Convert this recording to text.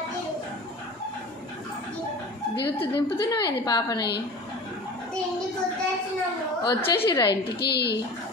దింపుతున్నావేంది పాపని? వచ్చేసిరా ఇంటికి?